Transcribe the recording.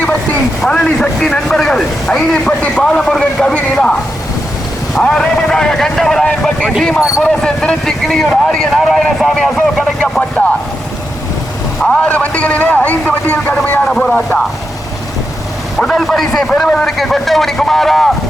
பட்டி பழனி சக்தி நண்பர்கள் ஐனிப்பட்டி பாலமுருகன் கவி நிலா. ஆறாவதாக கண்டவராயன்பட்டி சீமான் முரசு திருச்சி கிளியூர் ஆரிய நாராயணசாமி அசோக் அடைக்கப்பட்டார். 6 வண்டிகளிலே 5 வண்டிகள் கடுமையான போராட்டம். முதல் பரிசை பெறுவதற்கு கொட்டகுடி குமாரா,